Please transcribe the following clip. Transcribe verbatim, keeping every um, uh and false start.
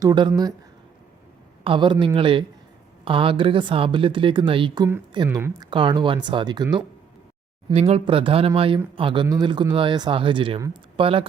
തുടർന്ന് അവർ നിങ്ങളെ ആഗ്രഹ സാഫല്യത്തിലേക്ക് നയിക്കും എന്നും കാണുവാൻ സാധിക്കുന്നു. നിങ്ങൾ പ്രധാനമായും അകന്നു നിൽക്കുന്നതായ സാഹചര്യം പല.